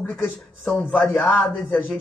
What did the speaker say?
Públicas são variadas e a gente